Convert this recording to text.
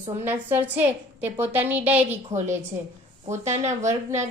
Somnath sir છે તે પોતાની ડાયરી ખોલે છે. પોતાના વર્ગના.